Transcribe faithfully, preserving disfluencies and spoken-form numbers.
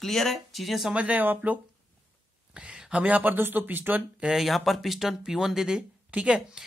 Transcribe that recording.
Clear है, चीजें समझ रहे हो आप लोग। हम यहाँ पर दोस्तों पिस्टन, यहाँ पर piston P one दे दे, ठीक है।